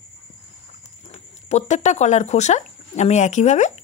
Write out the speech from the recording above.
প্রত্যেকটা কলার খোসা আমি একইভাবে